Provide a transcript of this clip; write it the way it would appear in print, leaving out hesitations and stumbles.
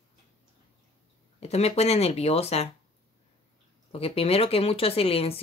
Esto me pone nerviosa. Porque primero que mucho silencio.